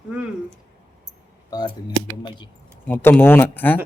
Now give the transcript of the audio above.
ம். பார்த்துங்க பொம்மைக்கு. மொத்தம் 3. ஆ?